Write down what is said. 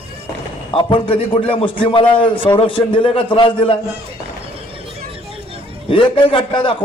आपण कधी कुठल्या मुस्लिमाला संरक्षण दिले का त्रास दिलाय? एकही घटना दाखवा.